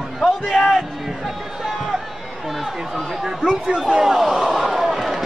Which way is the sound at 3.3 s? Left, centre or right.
Centre.